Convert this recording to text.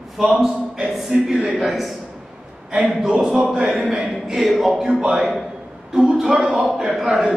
Forms HCP lattice and those of the element A occupy 2/3 of tetrahedral.